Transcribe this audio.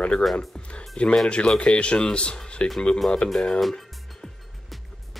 Underground. You can manage your locations, so you can move them up and down.